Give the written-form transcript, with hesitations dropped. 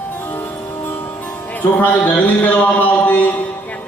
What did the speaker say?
ચોખાની ઢગલી કરવામાં આવતી.